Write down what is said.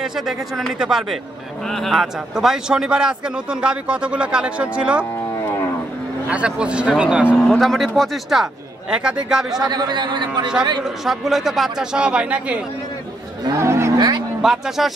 এসে দেখে শুনে নিতে পারবে। আচ্ছা, তো ভাই শনিবারে আজকে নতুন গাবি কতগুলো কালেকশন ছিল? আচ্ছা, 25টার মতো আছে। মোটামুটি 25টা একাধিক গাবি, সবগুলোই তো বাচ্চা সহ ভাই নাকি? বাচ্চা সহ।